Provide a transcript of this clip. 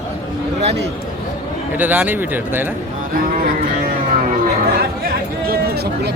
রানী। এটা রানী বিটের, তাই না? চোখ মুখ সবগুলো।